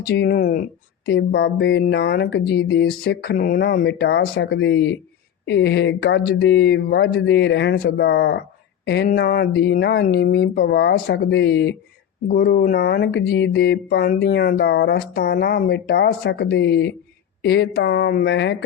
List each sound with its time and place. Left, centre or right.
0.1 s speech: left